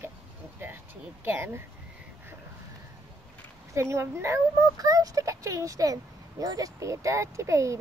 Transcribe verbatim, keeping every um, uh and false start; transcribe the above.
Get dirty again. Then you have no more clothes to get changed in. You'll just be a dirty baby.